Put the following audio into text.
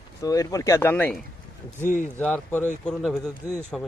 তো এরপর কি আর যান নাই? জি, যার পরে ওই করোনা ভেতর দিয়ে সমস্যা।